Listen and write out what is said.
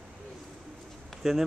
Tenemos.